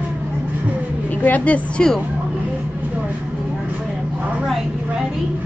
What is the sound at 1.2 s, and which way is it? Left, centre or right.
Speech, left.